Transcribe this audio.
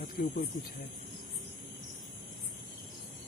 छत के ऊपर कुछ है।